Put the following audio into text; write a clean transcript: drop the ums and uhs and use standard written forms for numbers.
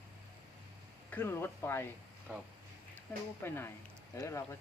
ขึ้นรถไป ครับ ไม่รู้ไปไหน เออเราก็